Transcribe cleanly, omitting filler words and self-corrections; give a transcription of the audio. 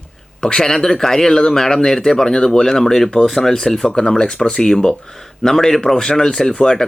പക്ഷേ അതിനകത്തൊരു കാര്യമുള്ളത്, മാഡം നേരത്തെ പറഞ്ഞതുപോലെ നമ്മുടെ ഒരു പേഴ്സണൽ സെൽഫൊക്കെ നമ്മൾ എക്സ്പ്രസ് ചെയ്യുമ്പോൾ നമ്മുടെ ഒരു പ്രൊഫഷണൽ സെൽഫുമായിട്ടൊക്കെ.